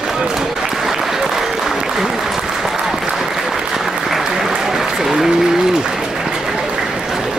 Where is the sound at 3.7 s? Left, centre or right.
Centre.